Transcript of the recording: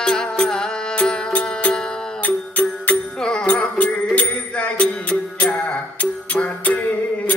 Beusahika maté.